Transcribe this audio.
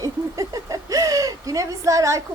Güne bizler Aykut.